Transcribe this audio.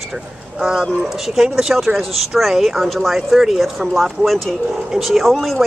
She came to the shelter as a stray on July 30th from La Puente, and she only